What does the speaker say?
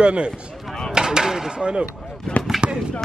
Got next? Oh, you ain't even sign up.